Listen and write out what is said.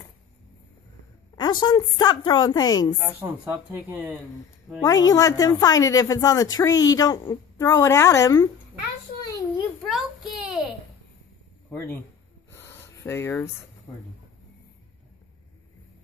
Ashlyn, stop throwing things. Ashlyn, stop taking. Why don't you let them find it if it's on the tree? Don't throw it at him. Ashlyn, you broke it. Courtney. Figures. Courtney.